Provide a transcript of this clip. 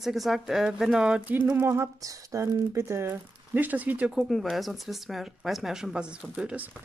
Hat sie gesagt, wenn ihr die Nummer habt, dann bitte nicht das Video gucken, weil sonst weiß man ja schon, was es für ein Bild ist.